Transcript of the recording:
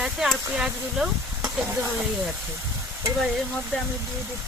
আছে আর পেঁয়াজগুলোও সেদ্ধ হয়ে গেছে। এবার এর মধ্যে আমি দিয়ে দিচ্ছি।